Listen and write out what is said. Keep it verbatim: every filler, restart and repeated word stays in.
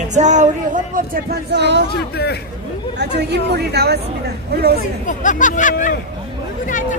자, 우리 헌법재판소 아주 인물이 나왔습니다. 올라오세요.